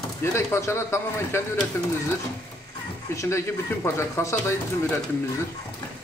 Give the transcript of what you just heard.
Yedek parçalar tamamen kendi üretimimizdir. İçindeki bütün parça, kasa dahi bizim üretimimizdir.